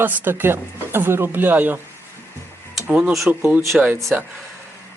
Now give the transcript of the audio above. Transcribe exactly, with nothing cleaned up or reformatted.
Раз таке виробляю. Воно що виходить?